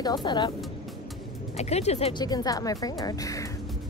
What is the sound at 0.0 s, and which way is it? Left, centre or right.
Speech, centre.